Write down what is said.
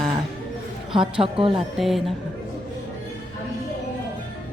Hot chocolate นะคะ